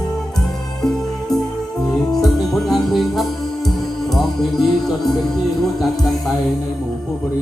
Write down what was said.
อีกสักหนึ่งผลงานเพลงครับ ร้องเพลงนี้จนเป็นที่รู้จักกันไปในหมู่ผู้บริ